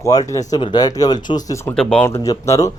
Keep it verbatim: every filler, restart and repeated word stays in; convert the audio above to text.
Quality నచ్చితే మీరు డైరెక్ట్గా వెళ్ళి చూసి తీసుకుంటే బాగుంటుంది చెప్తున్నారు.